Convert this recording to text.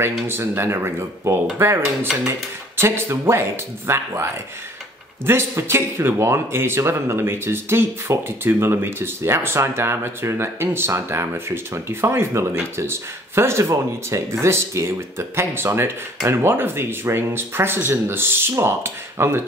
Rings and then a ring of ball bearings, and it takes the weight that way. This particular one is 11 millimeters deep, 42 millimeters the outside diameter, and the inside diameter is 25 millimeters. First of all, you take this gear with the pegs on it, and one of these rings presses in the slot on the